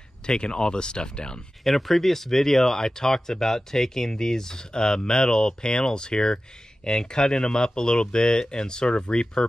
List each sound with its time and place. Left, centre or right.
0.3 s speech: left
1.6 s speech: centre; by 9.3 s left